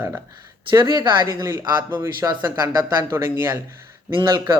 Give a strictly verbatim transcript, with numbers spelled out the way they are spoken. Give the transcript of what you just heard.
ചെറിയ കാര്യങ്ങളിൽ ആത്മവിശ്വാസം കണ്ടെത്താൻ തുടങ്ങിയാൽ നിങ്ങൾക്ക്.